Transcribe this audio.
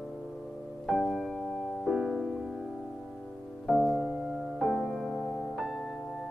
(no speech)